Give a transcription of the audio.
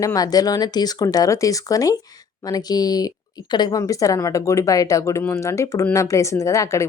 మధ్యలోనే తీసుకుంటారు. తీసుకొని మనకి ఇక్కడికి పంపిస్తారు అనమాట. గుడి బయట, గుడి ముందు అంటే ఇప్పుడున్న ప్లేస్ ఉంది కదా అక్కడికి.